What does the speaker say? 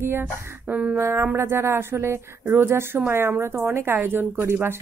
গিয়া আমরা যারা আসলে রোজার সময় আমরা তো অনেক আয়োজন করি।